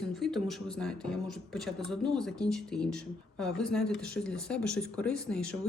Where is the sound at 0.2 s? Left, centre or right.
Centre.